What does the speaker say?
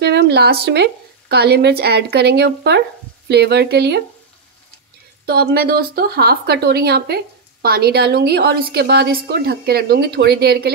इसमें हम लास्ट में काली मिर्च ऐड करेंगे ऊपर फ्लेवर के लिए। तो अब मैं दोस्तों हाफ कटोरी यहाँ पे पानी डालूंगी और उसके बाद इसको ढक के रख दूंगी थोड़ी देर के लिए।